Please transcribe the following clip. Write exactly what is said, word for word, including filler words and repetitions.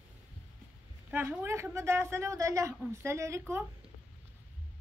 فهو خمدا سلو دله سلريكو.